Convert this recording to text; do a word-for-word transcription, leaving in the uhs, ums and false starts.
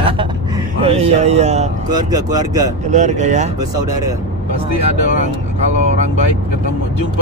Iya iya. Keluarga, keluarga. Keluarga ya. Bersaudara. Pasti ada orang, kalau orang baik ketemu jumpa.